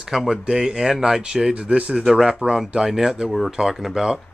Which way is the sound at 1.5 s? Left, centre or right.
Right.